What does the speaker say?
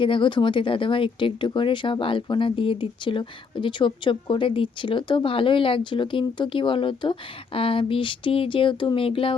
দেখো তোমাদের দাদাভাই একটু একটু করে সব আলপনা দিয়ে দিচ্ছিলো, ওই যে ছোপ ছোপ করে দিচ্ছিলো, তো ভালোই লাগছিলো। কিন্তু কি বলতো, বৃষ্টি যেহেতু মেঘলা।